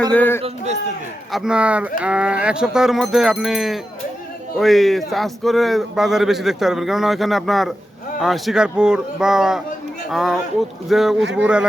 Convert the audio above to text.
যে আপনার এক সপ্তাহের মধ্যে আপনি ওই চাষ করে বাজারে বেশি দেখতে পারবেন, কেননা ওইখানে আপনার শিকারপুর বা যে উচপুর এলাকা।